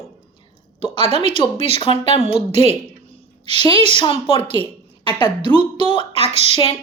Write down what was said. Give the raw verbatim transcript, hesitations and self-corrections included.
তো আগামী চব্বিশ ঘন্টার মধ্যে সেই সম্পর্কে একটা দ্রুত অ্যাকশন।